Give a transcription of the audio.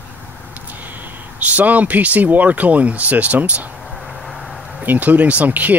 Some PC water cooling systems, including some kit.